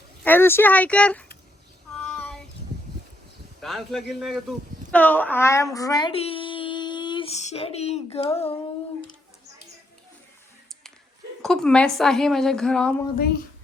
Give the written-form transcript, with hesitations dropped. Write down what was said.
ए ऋषी, हाय कर. डान्सला गेली नाही का तू? So I am ready, steady, go. खूप मेस आहे माझ्या घरामध्ये.